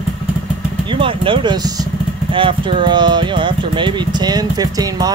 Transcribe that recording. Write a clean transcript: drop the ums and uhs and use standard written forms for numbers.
You might notice after, you know, after maybe 10, 15 miles.